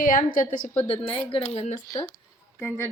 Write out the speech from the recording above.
आमच्यात तशी पद्धत नाही, गडंगण नसतं त्यांच्या.